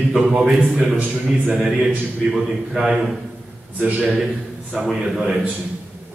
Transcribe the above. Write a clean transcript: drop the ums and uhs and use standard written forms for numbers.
Dok ove iskrenošću nizane riječi privodim kraju, zaželjeh samo jedno reći.